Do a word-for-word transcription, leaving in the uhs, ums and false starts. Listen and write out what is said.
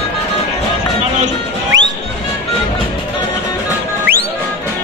Hermanos.